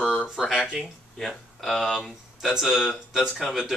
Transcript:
For hacking. Yeah. That's kind of a